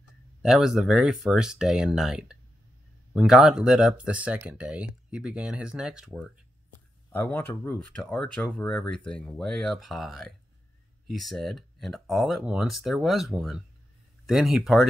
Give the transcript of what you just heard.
That was the very first day and night. When God lit up the second day, he began his next work. "I want a roof to arch over everything way up high," he said, and all at once there was one. Then he parted.